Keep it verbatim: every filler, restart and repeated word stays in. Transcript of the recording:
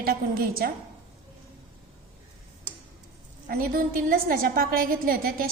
टाकून घ्यायच्या आणि दोन तीन लसणाच्या पाकळ्या घेतल्या होत्या त्या.